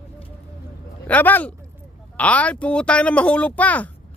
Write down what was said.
Abal! Ay, puta na mahulog pa.